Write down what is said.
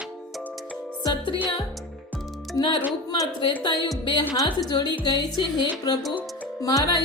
ક્ષત્રિયના રૂપમાં ત્રેતાયુગ બે હાથ જોડી કહે છે, હે પ્રભુ, મારા